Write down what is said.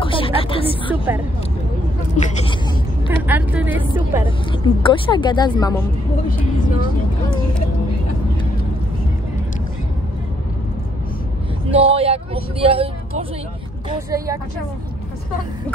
Pan Artur jest super. Pan Artur jest super. Gosia gada z mamą. No jak ja, gorzej jak...